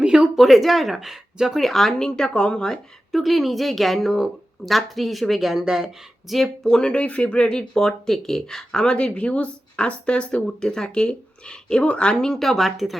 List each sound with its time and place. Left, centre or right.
0.0 s speech: centre